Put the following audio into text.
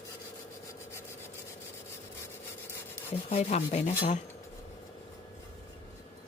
ค่อยๆ ทำไปนะคะ